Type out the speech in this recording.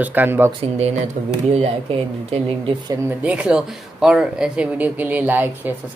उसका अनबॉक्सिंग देखना है तो वीडियो जाके नीचे लिंक डिस्क्रिप्शन में देख लो। और ऐसे वीडियो के लिए like share.